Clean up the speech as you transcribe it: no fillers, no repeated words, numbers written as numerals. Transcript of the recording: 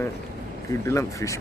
Kidilam fish.